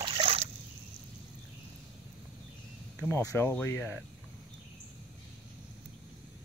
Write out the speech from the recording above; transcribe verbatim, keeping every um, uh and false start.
Come on, fella, where you at?